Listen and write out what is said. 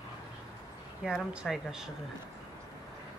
Yarım çay qaşığı.